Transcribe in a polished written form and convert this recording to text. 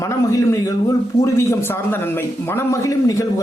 மனமகிழும் நிகழ்வுகள், பூர்வீகம் சார்ந்த நன்மை. மனமகிழும் நிகழ்வுகள்.